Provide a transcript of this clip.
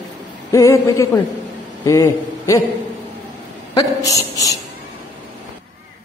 एक मिनट, ए।